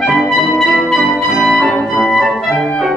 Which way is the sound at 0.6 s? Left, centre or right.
Centre.